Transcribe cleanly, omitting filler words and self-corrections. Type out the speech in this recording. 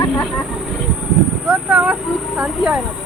তোর তো আমার সুখ শান্তি হয় না।